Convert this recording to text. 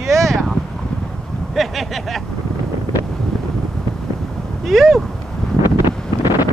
Yeah! You!